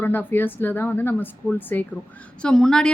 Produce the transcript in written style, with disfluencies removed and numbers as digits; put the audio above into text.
4.5 இயர்ஸில் தான் வந்து நம்ம ஸ்கூல் சேர்க்குறோம். ஸோ முன்னாடியே.